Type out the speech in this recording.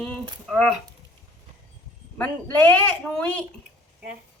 เออ มันเละนุ้ย